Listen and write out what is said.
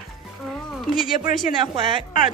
哦。你姐姐不是现在怀二。